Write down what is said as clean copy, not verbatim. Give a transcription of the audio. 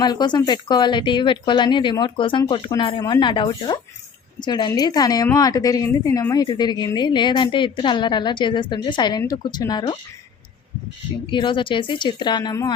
కోసం పెట్టుకోవాలి, టీవీ పెట్టుకోవాలని రిమోట్ కోసం కొట్టుకున్నారేమో అని నా డౌట్. చూడండి, తనేమో అటు తిరిగింది, తినేమో ఇటు తిరిగింది. లేదంటే ఇద్దరు అల్లరి అల్లరి చేసేస్తుంటే సైలెంట్ కూర్చున్నారు. ఈరోజు వచ్చేసి చిత్రాన్నము.